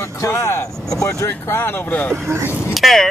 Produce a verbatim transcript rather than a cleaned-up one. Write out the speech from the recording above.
Crying. That boy Drake crying over there. Care.